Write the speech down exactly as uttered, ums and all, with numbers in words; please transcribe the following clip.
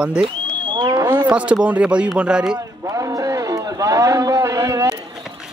வந்து ஃபர்ஸ்ட் பவுண்டரியை பதிவு பண்ணுறாரு.